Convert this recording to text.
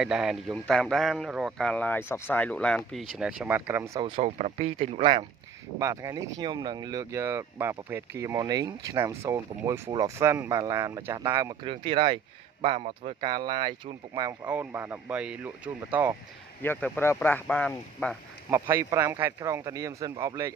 ដែលនិយមតាមដានរាល់ការ live ផ្សព្វផ្សាយលក់ឡានពី Channel ខ្ញុំបាទក្រឹម007ទិញលក់ឡាន។ បាទថ្ងៃនេះខ្ញុំនឹងលើកយកបាទប្រភេទ Kia Morning ឆ្នាំ06 Full Option បាទឡានម្ចាស់ដើមមួយគ្រឿងទៀតហើយ បាទមកធ្វើការ live ជូនពុកម៉ែបងប្អូន បាទដើម្បីលក់ជូនបន្តយកទៅប្រើប្រាស់បាន បាទ25ខេត្តក្រុងធានាម៉ាស៊ីនប្រអប់លេខ។